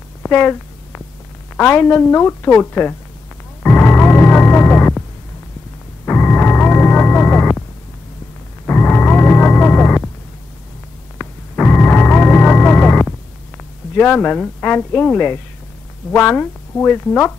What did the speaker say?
Says, eine Nottote. German and English. One who is not